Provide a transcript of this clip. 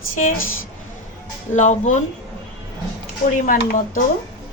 শেষ লবণ পরিমাণ মতো।